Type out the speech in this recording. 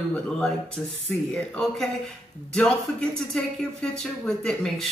Would like to see it, okay? Don't forget to take your picture with it. Make